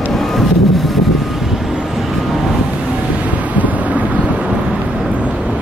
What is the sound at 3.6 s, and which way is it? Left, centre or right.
Thunder, right.